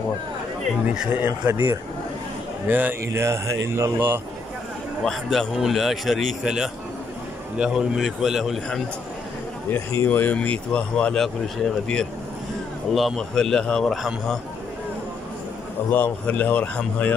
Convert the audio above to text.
كل شيء قدير. لا إله إلا الله وحده لا شريك له، له الملك وله الحمد، يحيي ويميت وهو على كل شيء قدير. اللهم اغفر لها وارحمها، اللهم اغفر لها وارحمها يا.